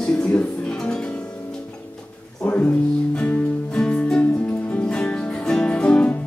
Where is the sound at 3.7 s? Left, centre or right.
Centre.